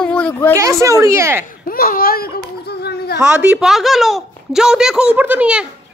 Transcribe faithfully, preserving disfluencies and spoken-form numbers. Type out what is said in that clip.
वो देखो। कैसे उड़ी है? हादी पागल हो, जाओ देखो ऊपर तो नहीं है।